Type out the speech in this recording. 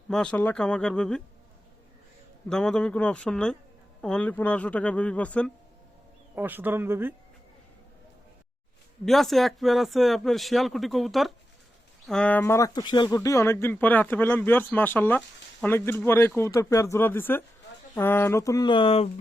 মাশাল্লাহ কামাগার বেবি, দামাদামি কোনো অপশন নাই, অনলি 1500 টাকা বেবি পাচ্ছেন, অসাধারণ বেবি। বিয়াসে এক পেয়ার আছে আপনার শিয়ালকুটি কবুতর, মারাত্মক শিয়ালকুটি, অনেকদিন পরে হাতে পেলাম বিয়ার্স, মাশাল্লাহ অনেকদিন পরে এই কবুতর পেয়ার জোড়া দিছে। নতুন।